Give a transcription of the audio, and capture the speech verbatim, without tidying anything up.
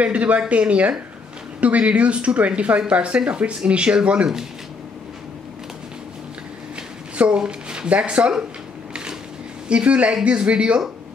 ten to the power ten year to be reduced to twenty-five percent of its initial volume. So that's all. If you like this video,